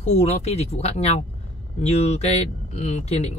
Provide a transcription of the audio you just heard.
Khu nó phí dịch vụ khác nhau. Như cái Thiên Định.